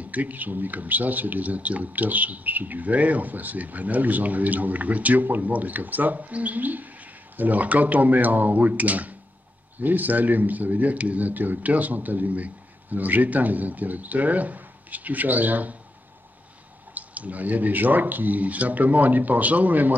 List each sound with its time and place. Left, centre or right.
0.0 s speech: right
16.9 s speech: right